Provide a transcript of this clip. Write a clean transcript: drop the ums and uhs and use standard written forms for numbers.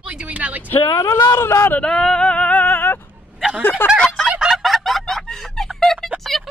Doing that like.